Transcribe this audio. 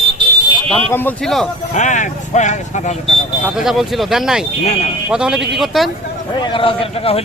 দাম কম বলছিল? হ্যাঁ, 6,000 7,000 টাকা। 7,000 বলছিল, দেন নাই? না না। কত হলে বিক্রি করতেন? ওই 11,000 টাকা।